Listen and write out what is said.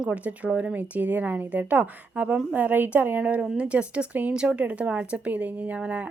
കൊടുത്തിട്ടുള്ള ഒരു മെറ്റീരിയലാണിത് കേട്ടോ. അപ്പം റേറ്റ് അറിയേണ്ടവരൊന്ന് ജസ്റ്റ് സ്ക്രീൻഷോട്ട് എടുത്ത് വാട്സപ്പ് ചെയ്ത് കഴിഞ്ഞാൽ ഞാൻ.